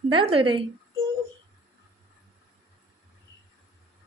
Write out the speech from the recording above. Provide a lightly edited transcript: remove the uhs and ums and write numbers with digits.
दर्द हो रही।